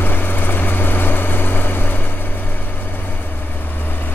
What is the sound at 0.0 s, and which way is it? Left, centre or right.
Vehicle, left.